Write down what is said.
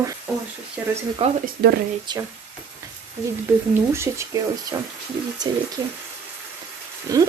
О, щось я розгикалась, до речі. Відбивнушечки ось, о, дивіться, які.